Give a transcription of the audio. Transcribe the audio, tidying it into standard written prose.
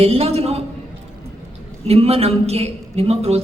ಎಲ್ಲದನ್ನು ನಿಮ್ಮ ನಂಬಿಕೆ, ನಿಮ್ಮ ಪ್ರೋತ್ಸಾಹ.